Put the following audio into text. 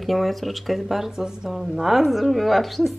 Moja córeczka jest bardzo zdolna, zrobiła wszystko.